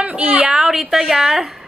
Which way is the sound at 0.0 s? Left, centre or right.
Right.